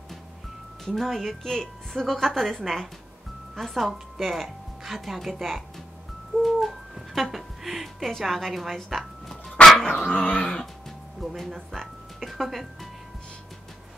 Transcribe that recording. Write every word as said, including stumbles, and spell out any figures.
昨日雪すごかったですね。朝起きてカーテン開けて、おーテンション上がりました。ね、ごめんなさい。ごめん。